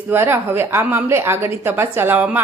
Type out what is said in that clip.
દ્વારા હવે આ મામલે આગળની તપાસ ચલાવવામાં.